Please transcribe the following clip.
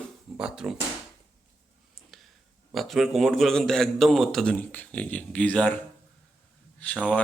Bathroom. বাথরুমের কোমোডগুলো কিন্তু একদম অত্যাধুনিক। এই যে গিজার, শাওয়ার।